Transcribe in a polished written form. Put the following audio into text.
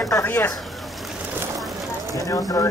110. Tiene otro.